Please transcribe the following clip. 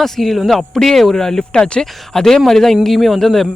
Serial வந்து அப்படியே ஒரு லிஃப்ட் ஆச்சு. அதே மாதிரி தான் இங்கேயுமே வந்து அந்த